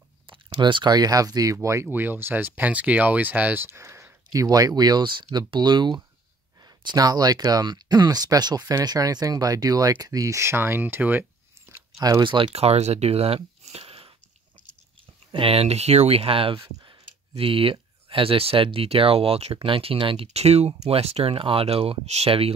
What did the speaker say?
This car, you have the white wheels, as Penske always has the white wheels. The blue, it's not like a special finish or anything, but I do like the shine to it. I always like cars that do that. And here we have the, as I said, the Darrell Waltrip 1992 Western Auto Chevy